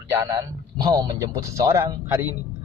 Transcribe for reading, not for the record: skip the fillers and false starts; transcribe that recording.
Perjalanan mau menjemput seseorang hari ini.